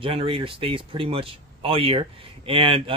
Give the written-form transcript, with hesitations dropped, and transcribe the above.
Generator stays pretty much all year, and